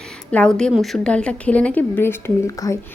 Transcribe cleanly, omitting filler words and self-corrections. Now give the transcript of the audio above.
লাউ দিয়ে মুসুর ডালটা খেলে নাকি ব্রেস্ট মিল্ক হয়।